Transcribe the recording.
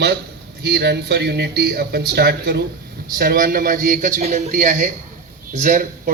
मग ही run for unity आपण start करू. सर्वांना माझी एकच विनंती आहे, जर.